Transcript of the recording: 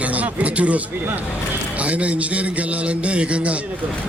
ప్రతిరోజు. ఆయన ఇంజనీరింగ్కి వెళ్ళాలంటే ఏకంగా